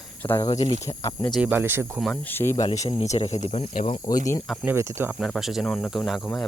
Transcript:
সাদা কাগজে লিখে আপনি যেই বালিশে ঘুমান সেই বালিশের নিচে রেখে দিবেন এবং ওই দিন আপনি ব্যতীত আপনার পাশে যেন অন্য কেউ না ঘুমায়।